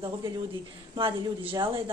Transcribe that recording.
Da ovdje ljudi, mladi ljudi žele.